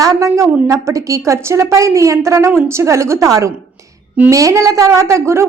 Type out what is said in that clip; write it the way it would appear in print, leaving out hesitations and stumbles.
సాధారణంగా ఉన్నప్పటికీ ఖర్చులపై నియంత్రణ ఉంచగలుగుతారు. మే నెల తర్వాత గురు